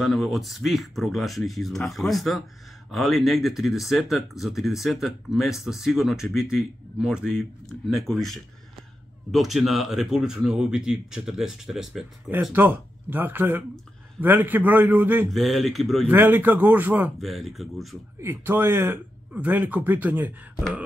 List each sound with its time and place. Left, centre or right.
0.0 s a man's voice: centre
18.2 s a man's voice: centre